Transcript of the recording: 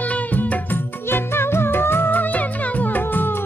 என்னவோ என்னவோ.